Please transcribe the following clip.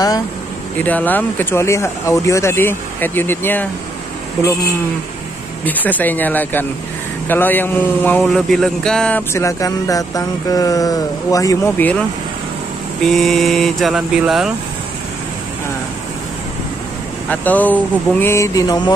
Di dalam, kecuali audio tadi, head unitnya belum bisa saya nyalakan. Kalau yang mau lebih lengkap silakan datang ke Wahyu Mobil di Jalan Bilal. Nah, atau hubungi di nomor.